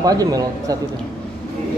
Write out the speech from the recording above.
Apa aja Mel saat itu?